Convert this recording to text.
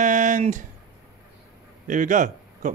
And there we go. Got